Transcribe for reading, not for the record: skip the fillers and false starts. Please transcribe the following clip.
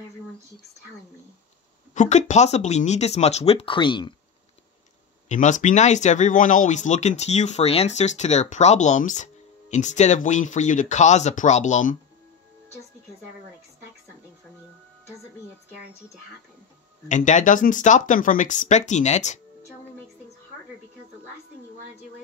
Everyone keeps telling me. Who could possibly need this much whipped cream? It must be nice to have everyone always looking to you for answers to their problems, instead of waiting for you to cause a problem. Just because everyone expects something from you doesn't mean it's guaranteed to happen. And that doesn't stop them from expecting it. Which only makes things harder because the last thing you want to do is.